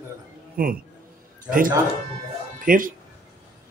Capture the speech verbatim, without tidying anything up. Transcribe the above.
हम्म फिर फिर?